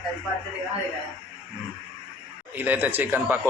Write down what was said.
అది పద్ధతి కాదు కదా. ఇదైతే చికెన్ పకోడీ.